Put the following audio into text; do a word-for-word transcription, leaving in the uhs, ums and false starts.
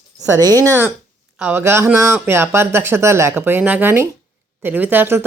సరైన అవగాహన, వ్యాపార దక్షత లేకపోయినా కానీ తెలివితేటలతో.